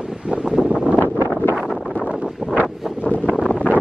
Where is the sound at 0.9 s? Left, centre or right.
Left.